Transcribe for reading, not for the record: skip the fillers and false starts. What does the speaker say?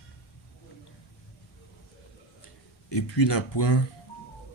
Epi n ap pran.